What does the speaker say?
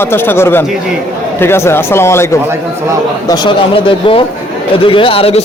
চেষ্টা করবেন। ঠিক আছে, আসসালামু আলাইকুম। দর্শক, আমরা দেখবো এদিকে আরো কিছু।